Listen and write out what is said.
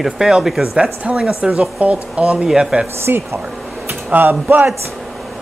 To fail because that's telling us there's a fault on the FFC card. But